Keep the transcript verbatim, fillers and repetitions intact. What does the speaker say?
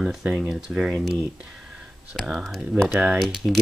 The thing, and it's very neat. So, but uh, you can get.